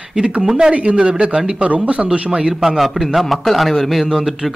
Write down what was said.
இதுக்கு முன்னாடி இருந்ததை விட கண்டிப்பா ரொம்ப சந்தோஷமா இருப்பாங்க அப்படின்னு தான் மக்கள் அனைவருமே இருந்து வந்துட்டு இருக்காங்க.